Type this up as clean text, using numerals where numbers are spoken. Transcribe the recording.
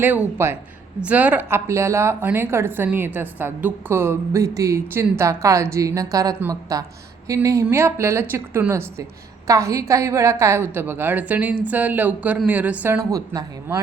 उपाय, जर आपल्याला अनेक अडचणी येत असतात, दुःख, भीती, चिंता, काळजी, नकारात्मकता ही नेहमी आपल्याला चिकटून असते. काही काही वेळा काय होतं बघा, अडचणींचं लवकर निरसन होत नाही. मग.